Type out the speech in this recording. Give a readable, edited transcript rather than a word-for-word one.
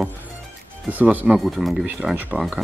Ist sowas immer gut, wenn man Gewicht einsparen kann.